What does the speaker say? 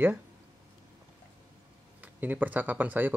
Ya. Ini percakapan saya.